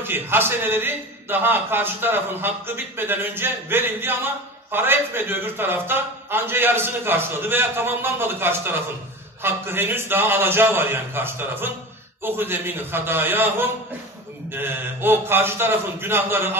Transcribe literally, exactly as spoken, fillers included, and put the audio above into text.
Ki haseneleri daha karşı tarafın hakkı bitmeden önce verildi ama para etmedi öbür tarafta, anca yarısını karşıladı veya tamamlanmadı karşı tarafın hakkı, henüz daha alacağı var yani karşı tarafın. Uhude min hadayahum, o karşı tarafın günahları.